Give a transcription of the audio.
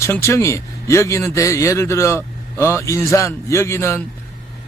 청청이 여기는 예를 들어 인산, 여기는.